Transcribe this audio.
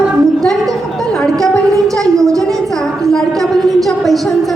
मुद्दा इथे फक्त लाडक्या बहिणींच्या योजनेचा, लाडक्या बहिणींच्या पैशांचा.